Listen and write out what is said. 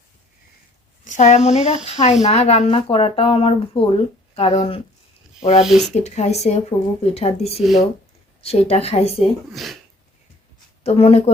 ছায়ামণিরা খায় না, রান্না করাটাও আমার ভুল, কারণ ওরা বিস্কিট খাইছে, ফুবু পিঠা দিছিল সেইটা খাইছে। তো মনে।